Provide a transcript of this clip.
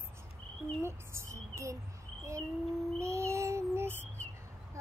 Michigan and Minnesota.